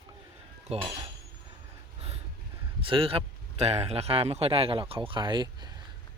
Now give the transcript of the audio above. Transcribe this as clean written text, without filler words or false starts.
ก็ ซื้อครับ แต่ราคาไม่ค่อยได้กันหรอกเขาขาย